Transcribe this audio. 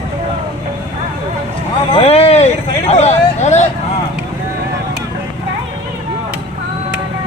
ఏయ్!